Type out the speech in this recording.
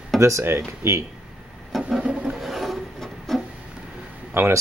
This egg, E. I'm going to